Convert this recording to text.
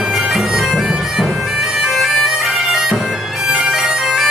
(no speech)